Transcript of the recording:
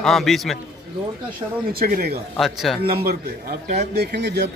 हाँ, बीच में। रोड का शैडो नीचे गिरेगा। अच्छा। नंबर पे आप टैग देखेंगे जब।